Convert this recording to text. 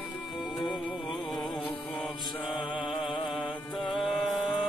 Μου κόψαν τα